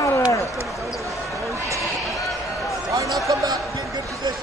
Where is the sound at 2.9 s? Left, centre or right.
Right.